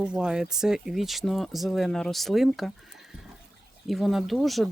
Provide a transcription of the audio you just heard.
Буває, це вічно зелена рослинка, і вона дуже.